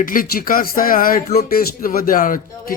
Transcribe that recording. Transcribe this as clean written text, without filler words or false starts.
એટલી ચિકાસ થાય, હા, એટલો ટેસ્ટ વધે.